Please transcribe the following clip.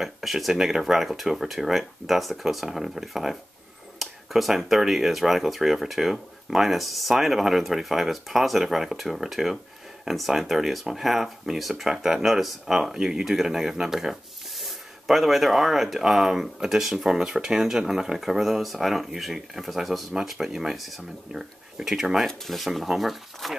I should say negative radical 2 over 2, right? That's the cosine 135. Cosine 30 is radical 3 over 2, minus sine of 135 is positive radical 2 over 2, and sine 30 is 1/2. When you subtract that, notice you do get a negative number here. By the way, there are addition formulas for tangent. I'm not going to cover those. I don't usually emphasize those as much, but you might see some in your teacher might, and there's some in the homework.